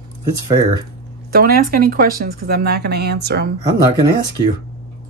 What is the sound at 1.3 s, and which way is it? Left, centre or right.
Speech, right.